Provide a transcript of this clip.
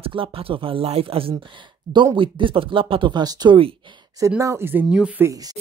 Particular part of her life, as in done with this particular part of her story. So now is a new phase.